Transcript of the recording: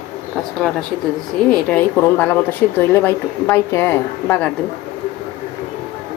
কাঁচকলাটা সিদ্ধ দিছি, এটা এই করুম ভালো মতো সিদ্ধ হইলে বাইটে বাগার দিন।